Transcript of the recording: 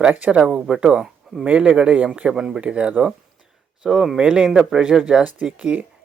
Fracture ಆಗೋಗ್ಬಿಟ್ಟು ಮೇಲೆಗಡೆ ಎಮ್ಕೆ ಬಂದುಬಿಟ್ಟಿದೆ ಅದು. ಸೊ ಮೇಲೆಯಿಂದ ಪ್ರೆಷರ್ ಜಾಸ್ತಿ ಇಕ್ಕಿ.